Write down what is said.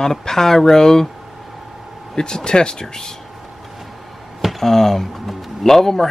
Not a pyro. It's a Testors. Love them or